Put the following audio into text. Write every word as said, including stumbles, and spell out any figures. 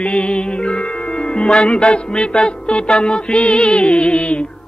మందస్మితస్తుతముఖీ.